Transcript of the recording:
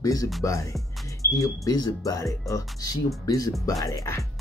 Busybody. He a busybody. She a busybody.